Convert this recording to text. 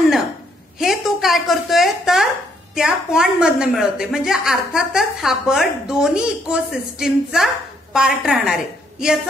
अन्न हे तो काय करतोय, तर त्या पॉन्ड मधनं मिळवतोय. म्हणजे अर्थातच हा बर्ड दोन्ही इकोसिस्टीमचा पार्ट राहणार आहे. याचा.